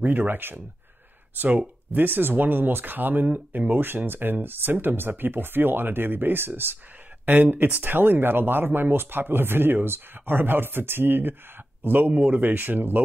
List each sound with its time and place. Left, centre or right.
0.0 s speech: right